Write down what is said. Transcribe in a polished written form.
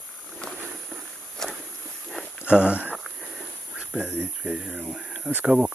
Ah, os pezinhos de feijão. As cavocas.